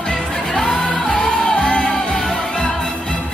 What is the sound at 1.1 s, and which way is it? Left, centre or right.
Music, left.